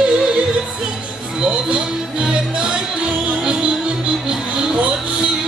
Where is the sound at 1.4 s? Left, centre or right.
Right.